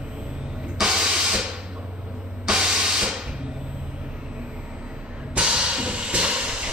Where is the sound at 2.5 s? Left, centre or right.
Centre.